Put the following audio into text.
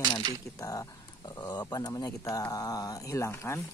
Nanti kita kita hilangkan.